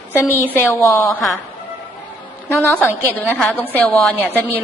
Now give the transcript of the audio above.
จะมี cell wall ค่ะ น้องๆสังเกตดูนะคะ ตรง cell wall เนี่ยจะมี